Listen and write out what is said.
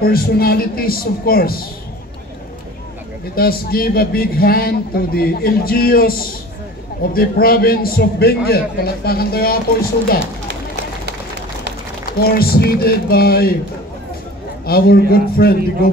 Personalities, of course. Let us give a big hand to the LGUs of the province of Benguet. Palakpakan tayo, Apo isuda. Of course, headed by our good friend, the